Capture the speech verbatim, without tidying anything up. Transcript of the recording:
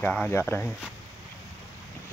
कहाँ जा रहे हैं।